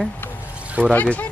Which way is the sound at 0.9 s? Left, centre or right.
Centre.